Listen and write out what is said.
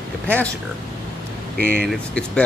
capacitor, and it's better.